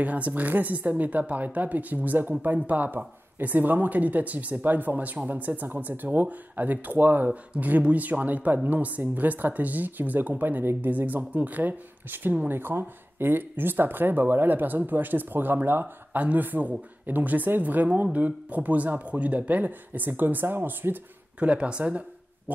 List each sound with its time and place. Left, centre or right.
0.0 s speech: right
21.4 s speech: right